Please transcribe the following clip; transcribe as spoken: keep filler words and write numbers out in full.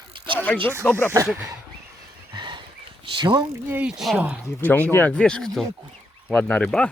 Dawaj go, dobra, poczekaj. Ciągnie i ciągnie. Ciągnie jak wiesz kto. Ładna ryba?